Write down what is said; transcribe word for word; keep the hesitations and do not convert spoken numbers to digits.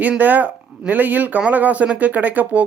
இந்த நிலையில் கமலஹாசனுக்கு கிடைக்கப் போகும்.